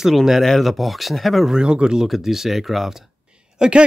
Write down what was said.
Little gnat out of the box and have a real good look at this aircraft. Okay,